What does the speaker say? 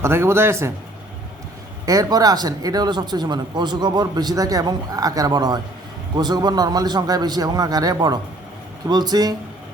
কথা কি বোঝা গেছে? এরপরে আসেন, এটা হলো সবচেয়ে বেশি মানে কোষগহ্বর বেশি থাকে এবং আকারে বড় হয়। কোষগহ্বর নর্মালি সংখ্যায় বেশি এবং আকারে বড়। কি বলছি?